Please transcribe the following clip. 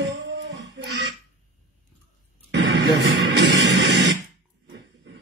Yes.